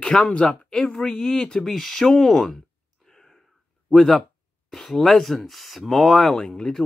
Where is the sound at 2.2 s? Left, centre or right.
Centre.